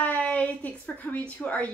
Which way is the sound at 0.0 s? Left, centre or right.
Centre.